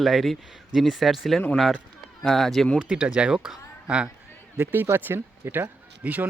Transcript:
লাহিড়ী যিনি স্যার ছিলেন ওনার যে মূর্তিটা, যাই হোক, হ্যাঁ দেখতেই পাচ্ছেন এটা ভীষণ।